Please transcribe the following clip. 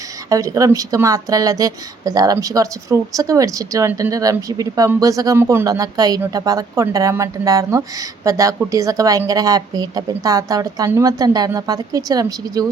അവർക്ക് റംഷിക്ക് മാത്രമുള്ളത്. അപ്പോൾ ഇതാ റംഷി കുറച്ച് ഫ്രൂട്ട്സൊക്കെ മേടിച്ചിട്ട് വന്നിട്ടുണ്ട്. റംഷി പിന്നെ പമ്പേഴ്സൊക്കെ നമുക്ക് കൊണ്ടുവന്നൊക്കെ കഴിഞ്ഞു കേട്ടോ. അപ്പോൾ അതൊക്കെ കൊണ്ടുവരാൻ പറഞ്ഞിട്ടുണ്ടായിരുന്നു. അപ്പോൾ ഇതാ കുട്ടീസൊക്കെ ഭയങ്കര ഹാപ്പി ആയിട്ട്. പിന്നെ താത്ത അവിടെ തണ്ണിമത്തൻ ഉണ്ടായിരുന്നു. അപ്പോൾ അതൊക്കെ വെച്ച് റംഷിക്ക് ജ്യൂസ്.